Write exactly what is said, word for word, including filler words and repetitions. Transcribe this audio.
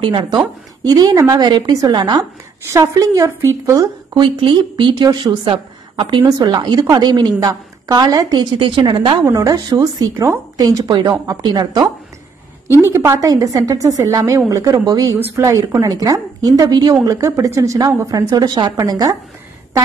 அப்படின்னு அர்த்தம். இதே நம்ம வேற எப்படி சொல்லலாம்னா, shuffling your feet will quickly beat your shoes up அப்படின்னு சொல்லலாம். இதுக்கும் அதே மீனிங் தான். காலை தேய்ச்சி தேய்ச்சி நடந்தா உன்னோட ஷூஸ் சீக்கிரம் தேஞ்சு போயிடும் அப்படின்னு அர்த்தம். இன்னைக்கு பார்த்த இந்த சென்டென்சஸ் எல்லாமே உங்களுக்கு ரொம்பவே யூஸ்ஃபுல்லா இருக்கும்னு நினைக்கிறேன். இந்த வீடியோ உங்களுக்கு பிடிச்சிருந்துச்சுன்னா உங்க ஃப்ரெண்ட்ஸோட ஷேர் பண்ணுங்க.